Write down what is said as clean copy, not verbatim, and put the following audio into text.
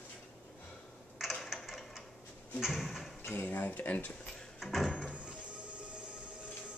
Okay, now I have to enter.